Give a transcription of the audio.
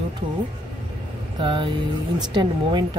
Due to the instant momentum.